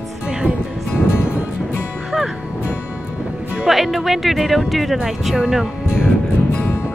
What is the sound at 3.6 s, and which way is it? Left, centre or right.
Speech, centre.